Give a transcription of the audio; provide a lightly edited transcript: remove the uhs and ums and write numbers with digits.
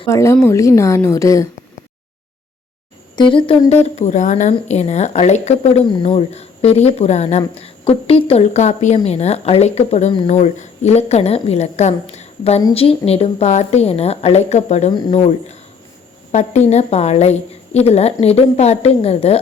பழமொழி 400. திருத்தொண்டர் புராணம் என அழைக்கப்படும் நூல் பெரிய புராணம். குட்டி தொல்காப்பியம் என அழைக்கப்படும் நூல் இலக்கண விளக்கம். வஞ்சி நெடும்பாட்டு என அழைக்கப்படும் நூல் பட்டினப்பாலை. இதில் நெடும்பாட்டுங்கிறது